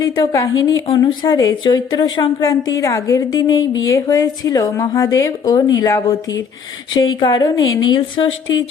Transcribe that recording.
কাহিনী অনুসারে চৈত্র সংক্রান্তির আগের দিনেই বিয়ে হয়েছিল মহাদেব ও নীলাবতীর। সেই কারণে নীলষষ্ঠী।